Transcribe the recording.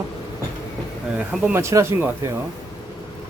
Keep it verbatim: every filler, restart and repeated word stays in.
네, 한 번만 칠하신 것 같아요.